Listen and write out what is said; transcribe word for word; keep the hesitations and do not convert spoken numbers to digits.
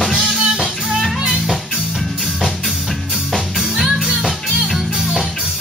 Rhythm is right. Move to the music.